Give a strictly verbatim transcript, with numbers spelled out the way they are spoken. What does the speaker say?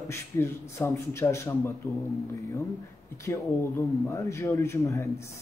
altmış bir Samsun Çarşamba doğumluyum. İki oğlum var. Jeoloji mühendisi.